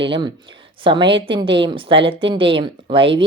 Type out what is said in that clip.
സമയത്തിന്റെയും സ്ഥലത്തിന്റെയും.